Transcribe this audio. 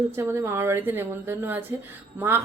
হচ্ছে আমাদের মামার বাড়িতে নেমন্তন্ন আছে। মা।